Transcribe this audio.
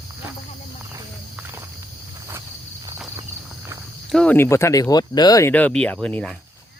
โอ้ นี่บ่ทันได้หดเด้อ นี่เด้อ เบี้ยเพิ่นนี่นะ